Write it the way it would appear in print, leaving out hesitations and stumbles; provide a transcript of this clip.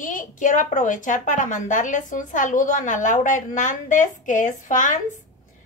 Y quiero aprovechar para mandarles un saludo a Ana Laura Hernández, que es fans.